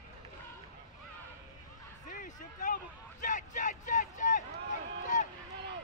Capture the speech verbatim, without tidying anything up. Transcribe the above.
See, shift over. Jet, jet, jet, jet, jet.